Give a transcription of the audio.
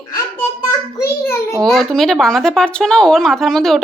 ও, তুমি এটা বানাতে পারছো না, ওর মাথার মধ্যে ওটা।